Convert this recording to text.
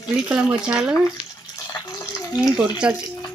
புளிக்குழம்பு வச்சாலும் மீன் பொரிச்சாச்சு.